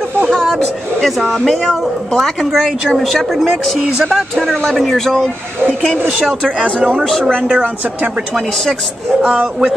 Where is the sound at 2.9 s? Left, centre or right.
Centre.